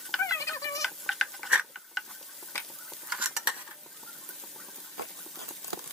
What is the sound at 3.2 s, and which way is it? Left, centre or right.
Stir, centre.